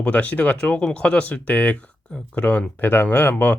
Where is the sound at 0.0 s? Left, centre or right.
Centre.